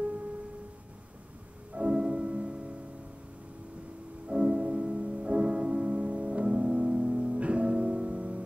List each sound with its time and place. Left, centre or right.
0.0 s music: right
1.7 s music: right
4.3 s music: right